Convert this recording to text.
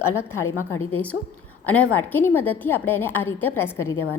અલગ થાળીમાં કાઢી દઈશું અને વાટકીની મદદથી આપણે એને આ રીતે પ્રેસ કરી દેવાનું.